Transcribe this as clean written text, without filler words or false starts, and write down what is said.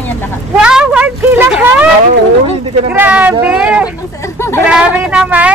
Yan lahat. Wow, 1K lahat! Oo, hindi ka naman Grabe! Grabe naman!